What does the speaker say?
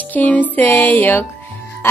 Kimse yok.